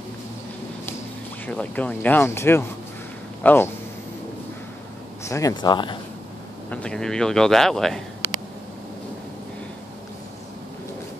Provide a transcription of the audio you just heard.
Sure, like going down too. Oh. Second thought. I don't think I'm gonna be able to go that way.